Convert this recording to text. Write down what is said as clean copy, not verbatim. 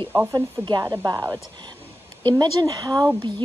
Often forget about. Imagine how beautiful.